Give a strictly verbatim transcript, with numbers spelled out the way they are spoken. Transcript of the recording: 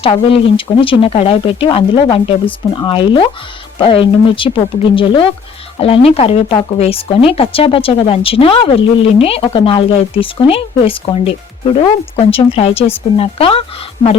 Stove వెలిగించుకొని చిన్న కడాయి పెట్టి అందులో one table spoon oil, ఎండుమిర్చి, పోపు గింజలు, అలానే కరివేపాకు వేసుకొని కచ్చాపచ్చగా దంచిన వెల్లుల్లిని ఒక నాలుగైదు తీసుకొని వేసుకోండి. ఇప్పుడు కొంచెం ఫ్రై చేసుకున్నాక మరి.